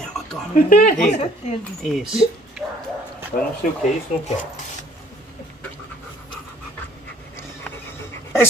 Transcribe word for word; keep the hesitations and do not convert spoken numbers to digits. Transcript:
Toma. Com certeza. Isso. Eu não sei o que é isso, não quero. É.